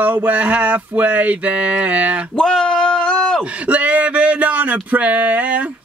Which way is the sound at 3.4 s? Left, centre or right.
Right.